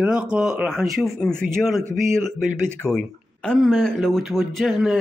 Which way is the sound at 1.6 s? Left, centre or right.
Centre.